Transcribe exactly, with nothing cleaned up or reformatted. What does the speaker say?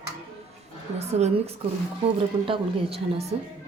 सगळं मिक्स करून खोबरं पण टाकून घ्यायचं छान असं.